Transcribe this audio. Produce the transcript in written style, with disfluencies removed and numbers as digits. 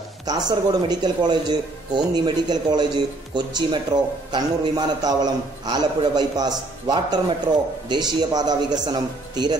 Kasaragod medical college, Konni medical college, Kochi metro, Kannur വിമാനത്താവളം, Alappuzha bypass, water metro, ദേശീയപാത വികസനം, തീര.